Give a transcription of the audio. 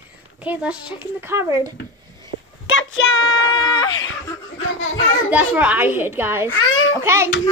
Okay, let's check in the cupboard. Gotcha! That's where I hid, guys. Okay.